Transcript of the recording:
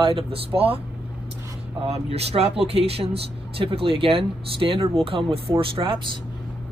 Of the spa. Your strap locations, typically again, standard will come with 4 straps.